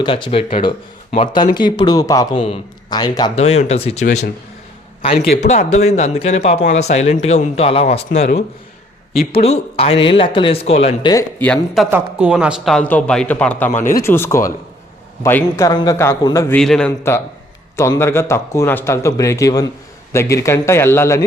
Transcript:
ఖర్చు పెట్టాడు. మొత్తానికి ఇప్పుడు పాపం ఆయనకి అర్థమై ఉంటుంది సిచ్యువేషన్. ఆయనకి ఎప్పుడూ అర్థమైంది, అందుకనే పాపం అలా సైలెంట్గా ఉంటూ అలా వస్తున్నారు. ఇప్పుడు ఆయన ఏం లెక్కలు వేసుకోవాలంటే ఎంత తక్కువ నష్టాలతో బయటపడతామనేది చూసుకోవాలి. భయంకరంగా కాకుండా వీలైనంత తొందరగా తక్కువ నష్టాలతో బ్రేక్ ఈవెన్ దగ్గరికంటే వెళ్ళాలని.